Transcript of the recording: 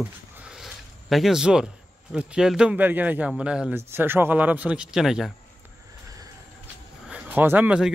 Lekin zo'r. O'tgan yildan bergan ekan buni ahli. Shoxalari ham sinib ketgan ekan. Hozir hammasini.